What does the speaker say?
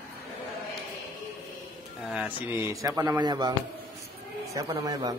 Nah, sini. Siapa namanya, Bang? Siapa namanya, Bang?